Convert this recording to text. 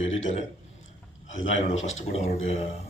Editor. அதுதான் என்னோடய first படம் அவருடைய.